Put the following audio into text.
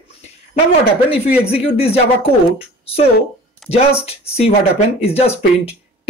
Now what happened if you execute this Java code? So just see what happened is just print.